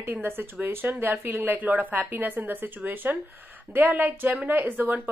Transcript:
In the situation. They are feeling like a lot of happiness in the situation. They are like Gemini is the one